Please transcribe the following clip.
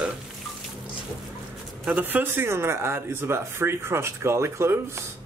Now the first thing I'm going to add is about 3 crushed garlic cloves.